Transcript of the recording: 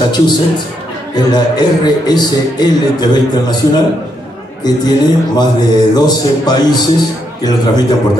Massachusetts, en la RSL TV Internacional, que tiene más de 12 países que lo transmiten por